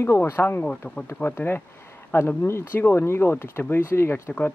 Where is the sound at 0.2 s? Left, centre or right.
Left.